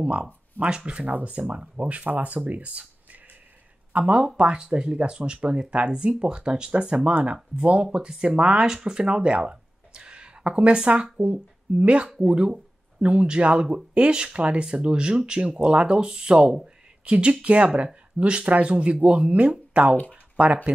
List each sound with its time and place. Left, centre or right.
0.6 s speech: right
1.0 s speech: right
4.0 s speech: right
9.4 s a sound: right
11.3 s speech: right